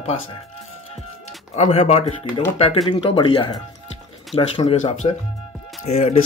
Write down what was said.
पास है। अब है बात इसकी, देखो पैकेजिंग तो बढ़िया है रेस्टोरेंट के हिसाब से।